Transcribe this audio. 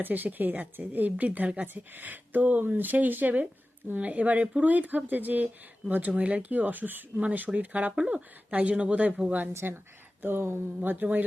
এসে খেয়ে যাচ্ছে, এই বৃদ্ধার কাছে। তো সেই হিসেবে এবারে পুরোহিত ভাবছে যে ভদ্রমহিলার কি অসুস্থ, মানে শরীর খারাপ হলো, তাই জন্য বোধহয় ভোগ আনছে না। তো ভদ্রমহিলা।